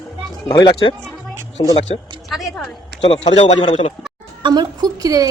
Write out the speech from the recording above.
ভালোই লাগছে, সুন্দর লাগছে। ছাদে যেতে হবে। চলো ছাদে যাবো, বাজি ফাটাবো, চলো। আমার খুব খিদে।